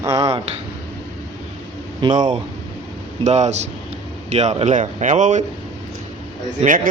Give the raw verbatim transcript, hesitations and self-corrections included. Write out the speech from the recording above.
આઠ, નવ, દસ, અગિયાર. એટલે એવા હોય મેં.